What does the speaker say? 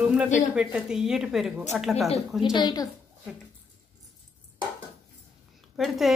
రూమ్లో పెట్టి పెట్టే తీయటి పెరుగు అట్లా కాదు, కొంచెం పెడితే.